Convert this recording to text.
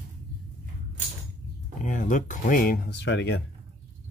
Yeah, it looked clean. Let's try it again.